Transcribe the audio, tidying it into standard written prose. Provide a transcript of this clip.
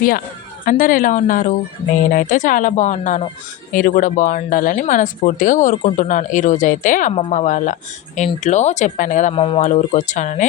అందరు ఎలా ఉన్నారు? నేనైతే చాలా బాగున్నాను. మీరు కూడా బాగుండాలని మనస్ఫూర్తిగా కోరుకుంటున్నాను. ఈరోజైతే అమ్మమ్మ వాళ్ళ ఇంట్లో చెప్పాను కదా, అమ్మమ్మ వాళ్ళ ఊరికి వచ్చానని.